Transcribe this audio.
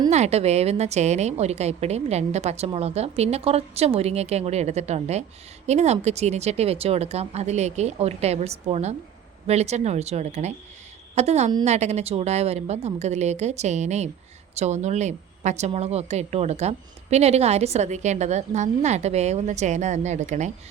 നന്നായിട്ട് വേവുന്ന ചേനയും ഒരു കൈപ്പിടിയും 2 പച്ചമുളക് പിന്നെ കുറച്ച് മുരിങ്ങയ്ക്കയും കൂടി എടുത്തിട്ടുണ്ട്. ഇനി നമുക്ക് ചീനിച്ചട്ടി വെച്ച് കൊടുക്കാം. അതിലേക്ക് 1 ടേബിൾ സ്പൂണ് വെളിച്ചെണ്ണ ഒഴിച്ചു കൊടുക്കണേ. അത് നന്നായിട്ടിങ്ങനെ ചൂടായി വരുമ്പോൾ നമുക്കിതിലേക്ക് ചേനയും ചുവന്നുള്ളിയും പച്ചമുളകും ഒക്കെ ഇട്ട് കൊടുക്കാം. പിന്നെ ഒരു കാര്യം ശ്രദ്ധിക്കേണ്ടത്, നന്നായിട്ട് വേവുന്ന ചേന തന്നെ എടുക്കണേ.